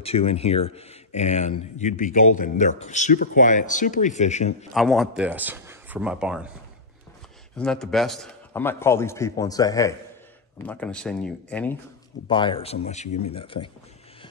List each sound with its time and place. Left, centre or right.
0.0 s a man's voice: centre
4.7 s speech: centre
7.5 s a man's voice: centre